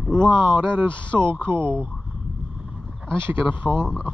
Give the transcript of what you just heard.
Wow, that is so cool. I should get a